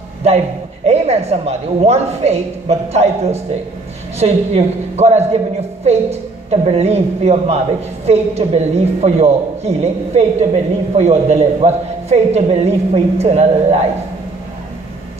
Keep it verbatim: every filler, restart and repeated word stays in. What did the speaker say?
Amen, somebody. One faith, but title state. So you, you, God has given you faith to believe for your marriage, faith to believe for your healing, faith to believe for your deliverance, faith to believe for eternal life.